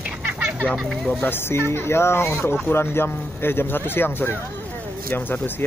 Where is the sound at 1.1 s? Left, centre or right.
Left.